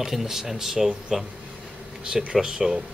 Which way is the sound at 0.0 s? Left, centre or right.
Centre.